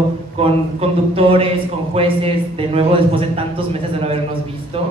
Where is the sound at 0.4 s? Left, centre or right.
Right.